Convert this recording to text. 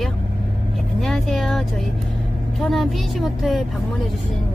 네, 안녕하세요. 저희 천안 피니시모터에 방문해주신